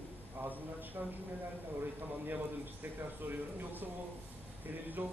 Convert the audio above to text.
Ağzından çıkan cümleler, ben orayı tam anlayamadığım için tekrar soruyorum. Yoksa o televizyon